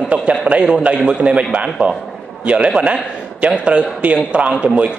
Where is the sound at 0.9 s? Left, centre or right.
Centre.